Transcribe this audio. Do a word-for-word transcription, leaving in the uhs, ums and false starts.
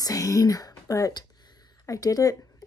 Insane, but I did it.